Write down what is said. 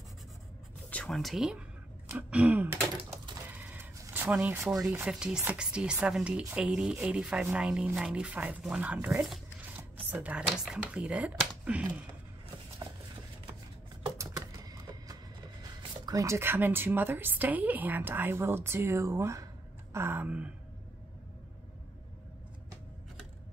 20, 20, 40, 50, 60, 70, 80, 85, 90, 95, 100. So that is completed. Going to come into Mother's Day and I will do